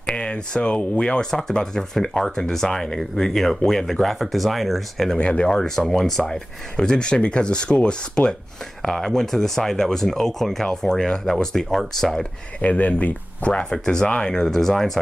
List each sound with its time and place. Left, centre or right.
0.0 s speech: centre
8.8 s speech: centre
12.6 s speech: left; by 15.0 s centre